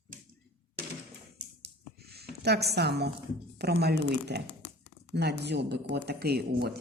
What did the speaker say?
Так само промалюйте на дзьобику отакий.